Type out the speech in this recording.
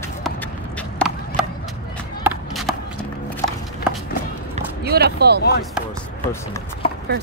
Beautiful. Just for personal.